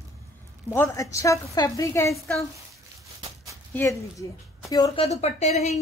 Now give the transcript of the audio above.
बहुत अच्छा फैब्रिक है इसका। ये लीजिए, प्योर का दुपट्टे रहेंगे।